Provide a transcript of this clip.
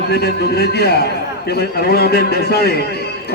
બેન દુધરેજિયા તેમજ અરુણાબેન દેસાઈ.